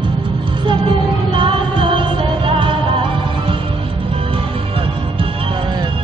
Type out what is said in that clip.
Si aquel milagro se daba. Otra vez.